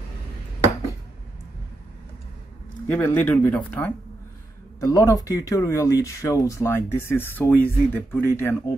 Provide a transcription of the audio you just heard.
Give it a little bit of time. A lot of tutorial it shows like this is so easy, they put it and